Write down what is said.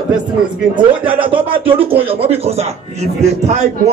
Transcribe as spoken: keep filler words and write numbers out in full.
Destiny is being Wò ó dáadáa, tó bá di orúkọ yàn mọ́bì kan sà. If they tie one.